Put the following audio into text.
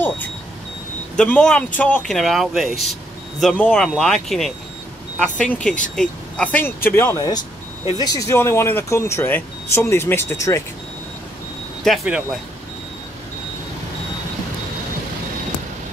Much. The more I'm talking about this, the more I'm liking it. I think, to be honest, if this is the only one in the country, somebody's missed a trick. Definitely.